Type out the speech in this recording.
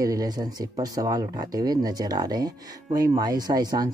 Relationship पर सवाल उठाते हुए नजर आ रहे हैं। वहीं मायशा ईशान।